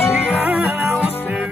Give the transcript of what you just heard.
Tiana, você.